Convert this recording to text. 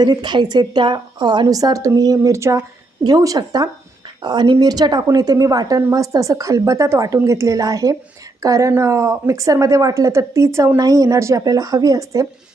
खायचे त्या अनुसार तुम्ही मिरच्या घेऊ शकता. आणि मिरच्या टाकून इथे मी वाटण मस्त असं खलबत्त्यात वाटून घेतलेलं आहे, कारण मिक्सरमध्ये वाटलं तर ती चव नाही येणार जी आपल्याला हवी असते.